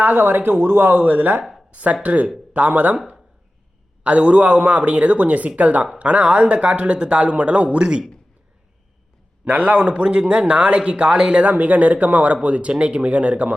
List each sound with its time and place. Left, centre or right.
0.0 s speech: right
4.0 s speech: right
9.5 s speech: right